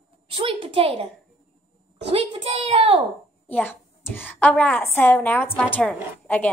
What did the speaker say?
Sweet potato. Sweet potato! Yeah. Alright, so now it's my turn again.